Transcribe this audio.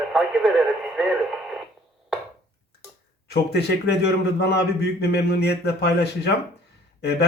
Takip edelim, izleyelim. Çok teşekkür ediyorum Rıdvan abi. Büyük bir memnuniyetle paylaşacağım. Ben